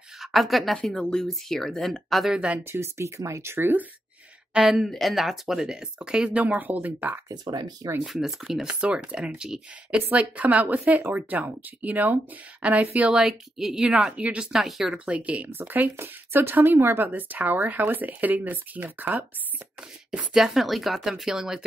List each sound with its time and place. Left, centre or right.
0.2 s a woman's voice: centre
2.3 s speech: centre
2.6 s speech: right
4.6 s speech: centre; by 7.2 s right
7.2 s speech: right
8.0 s speech: centre
8.6 s speech: centre
15.0 s speech: centre
20.1 s speech: centre